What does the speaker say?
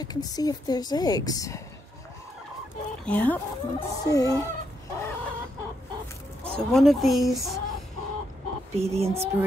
I can see if there's eggs. Yeah, let's see. So one of these be the inspiration.